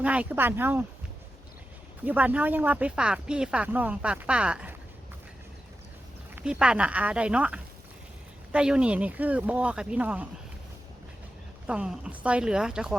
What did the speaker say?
ง่ายคือบ้านเฮา อยู่บ้านเฮายังว่าไปฝากพี่ฝากน้องฝากป้า พี่ป้าน่ะอาได้เนาะ แต่อยู่นี่นี่คือบ่ค่ะพี่น้อง ต้องซอยเหลือเจ้าของ